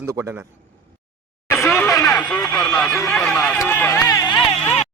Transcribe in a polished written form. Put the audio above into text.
கொண்டனர். சூப்பர்ண்ணா, சூப்பர்ண்ணா, சூப்பர்.